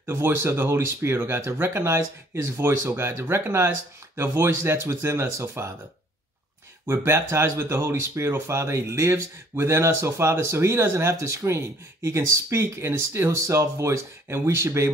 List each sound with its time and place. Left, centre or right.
0.0 s speech: right
6.9 s speech: right